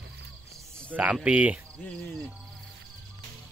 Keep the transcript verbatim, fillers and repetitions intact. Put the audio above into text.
สามปี นี่นี่นี่